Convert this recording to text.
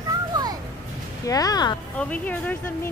That one. Yeah. Over here, there's a mini.